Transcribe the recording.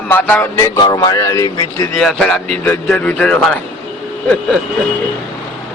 মাথার মধ্যে গরম পানি ঢালি ভিতরে দিয়া ফেলান দি দরজার ভিতরে ফেলায়।